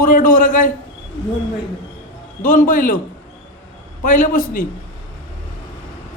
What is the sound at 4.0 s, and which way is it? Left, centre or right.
Speech, left.